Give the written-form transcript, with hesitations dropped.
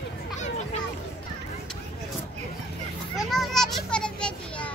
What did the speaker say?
We're not ready for the video.